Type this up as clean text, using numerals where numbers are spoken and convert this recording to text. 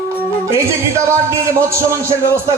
এই যে গীতাবাদ দিয়ে যে মৎস্য মাংসের ব্যবস্থা।